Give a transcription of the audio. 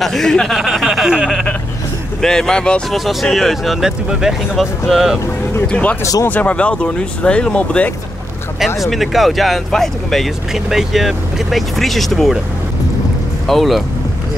Nee, maar het was wel serieus. En net toen we weggingen was het... Toen brak de zon zeg maar wel door. Nu is het helemaal bedekt. En het is minder koud. Ja, en het waait ook een beetje. Dus het begint een beetje frisjes te worden. Ole.